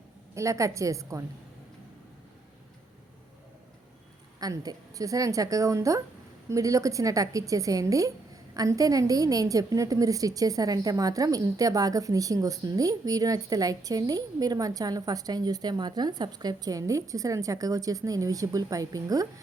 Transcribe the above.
ఇలా కట్ చేసుకోండి, అంతే. చూసారా ఎంత చక్కగా ఉందో. మిడిల్ ఒక చిన్న టక్ ఇచ్చేసేయండి. అంతేనండి, నేను చెప్పినట్టు మీరు స్టిచ్ చేశారంటే మాత్రం ఇంతే బాగా ఫినిషింగ్ వస్తుంది. వీడియో నచ్చితే లైక్ చేయండి. మీరు మన channel first time చూస్తే మాత్రం సబ్స్క్రైబ్ చేయండి. చూసారా ఎంత చక్కగా వచ్చేసింది ఇన్విజిబుల్ పైపింగ్.